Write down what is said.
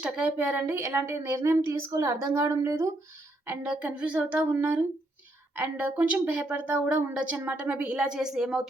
Stuck అయిపోయారండి. ఎలాంటి నిర్ణయం తీసుకోవాలో అర్థం కావడం లేదు. అండ్ కన్ఫ్యూజ్ అవుతా ఉన్నారు. అండ్ కొంచెం భయపడతా కూడా ఉండొచ్చు అనమాట. మేబీ ఇలా చేస్తే ఏమవుతుందో.